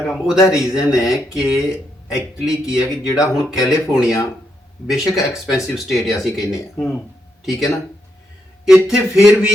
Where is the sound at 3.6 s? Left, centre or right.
Left.